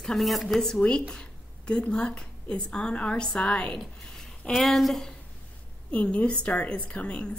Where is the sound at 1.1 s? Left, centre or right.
Centre.